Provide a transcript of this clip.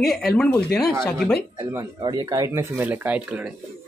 ये एलमंड बोलते हैं ना शाकिब भाई? एलमंड। और ये काइट में फीमेल है, काइट कलर है।